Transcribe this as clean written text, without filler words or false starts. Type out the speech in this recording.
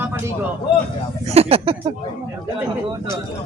Paligo.